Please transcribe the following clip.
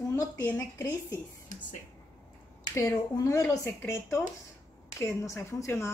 Uno tiene crisis. Sí. Pero uno de los secretos que nos ha funcionado.